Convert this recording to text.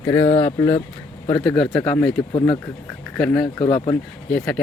तर आपलं परत घरचं काम आहे ते पूर्ण करणं करू आपण यासाठी.